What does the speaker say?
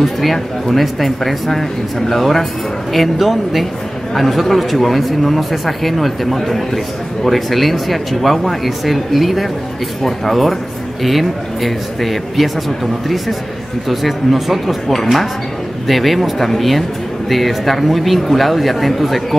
Industria, con esta empresa ensambladora, en donde a nosotros los chihuahuenses no nos es ajeno el tema automotriz. Por excelencia, Chihuahua es el líder exportador en piezas automotrices. Entonces nosotros por más debemos también de estar muy vinculados y atentos de cómo